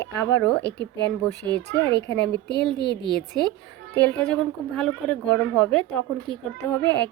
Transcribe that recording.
আবারও একটি প্যান বসিয়েছি আর এখানে আমি তেল দিয়ে দিয়েছি। তেলটা যখন খুব ভালো করে গরম হবে তখন কি করতে হবে, এক